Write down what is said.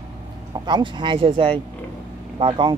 Một ống 2 cc. Bà con.